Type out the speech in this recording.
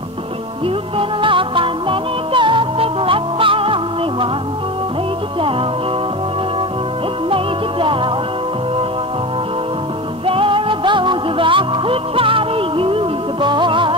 You've been loved by many girls, but left by only one. It made you doubt. It made you doubt. There are those of us who try to use a boy.